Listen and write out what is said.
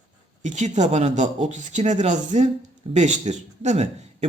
2 tabanında 32 nedir azizim? 5'tir. Değil mi?